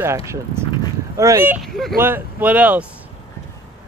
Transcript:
Actions. All right. What else?